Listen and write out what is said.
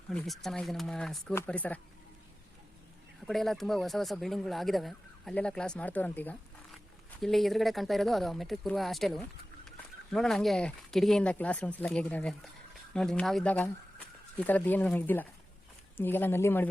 ನೋಡಿ, ಎಷ್ಟು ಚೆನ್ನಾಗಿದೆ ನಮ್ಮ ಸ್ಕೂಲ್ ಪರಿಸರ. ಆ ಕಡೆ ಎಲ್ಲ ತುಂಬ ಹೊಸ ಹೊಸ ಬಿಲ್ಡಿಂಗ್ಗಳು ಆಗಿದ್ದಾವೆ. ಅಲ್ಲೆಲ್ಲ ಕ್ಲಾಸ್ ಮಾಡ್ತವ್ರಂತ ಈಗ. ಇಲ್ಲಿ ಎದುರುಗಡೆ ಕಾಣ್ತಾ ಇರೋದು ಅದು ಮೆಟ್ರಿಕ್ ಪೂರ್ವ ಹಾಸ್ಟೆಲು. ನೋಡೋಣ ಹಂಗೆ ಕಿಟಕಿಯಿಂದ ಕ್ಲಾಸ್ ರೂಮ್ಸ್ ಎಲ್ಲ ಹೇಗಿದ್ದಾವೆ ಅಂತ. ನೋಡಿರಿ, ನಾವಿದ್ದಾಗ ಈ ಥರದ್ದು ಏನು ಇದ್ದಿಲ್ಲ. ಈಗೆಲ್ಲ ನಲ್ಲಿ ಮಾಡಿಬಿಟ್ಟು.